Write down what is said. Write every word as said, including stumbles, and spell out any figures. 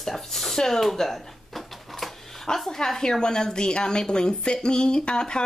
Stuff. So good. I also have here one of the uh, Maybelline Fit Me uh, powders.